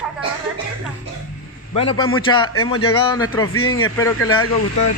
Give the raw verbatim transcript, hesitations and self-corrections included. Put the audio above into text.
Bueno, pues mucha, hemos llegado a nuestro fin. Espero que les haya gustado.